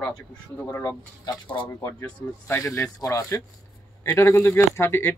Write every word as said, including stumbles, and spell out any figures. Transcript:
আছে, খুব সুন্দর করে লক কাজ করা হবে, গর্জিয়াস সাইডে লেস করা আছে। এটারও কিন্তু viewers thirty eight.